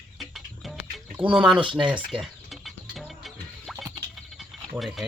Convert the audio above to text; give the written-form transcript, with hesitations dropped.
কোনো মানুষ নেই আজকে, পরে খাই।